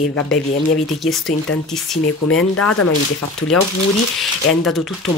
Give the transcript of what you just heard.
Vabbè, mi avete chiesto in tantissime com'è andata, mi avete fatto gli auguri, è andato tutto.